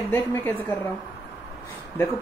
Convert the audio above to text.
देख मैं कैसे कर रहा हूँ, देखो।